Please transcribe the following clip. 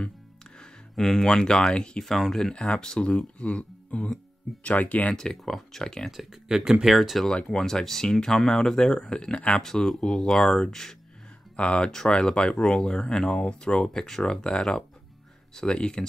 And one guy, he found an absolute gigantic, well, gigantic, compared to like ones I've seen come out of there, an absolute large trilobite roller, and I'll throw a picture of that up so that you can